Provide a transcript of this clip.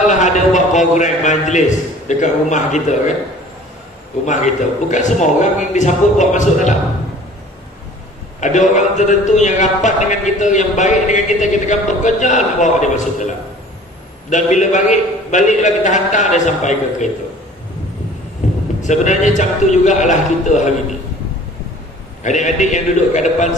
Ada buat program majlis dekat rumah kita kan. Rumah kita. Bukan semua orang yang disambut buat masuk dalam. Ada orang tertentu yang rapat dengan kita, yang baik dengan kita, kita akan bekerja nak bawa dia masuk dalam. Dan bila baliklah kita hantar dia sampai ke kereta. Sebenarnya macam tu jugalah kita hari ini. Adik-adik yang duduk kat depan.